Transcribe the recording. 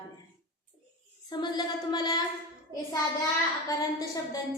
समजलं का तुम्हाला? हे साध्या अकारांत शब्दांचे.